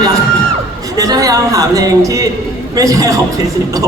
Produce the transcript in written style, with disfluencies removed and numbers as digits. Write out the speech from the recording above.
เดี๋ยวจะพยายามหาเพลงที่ไม่ใช่ของคริสสิงโต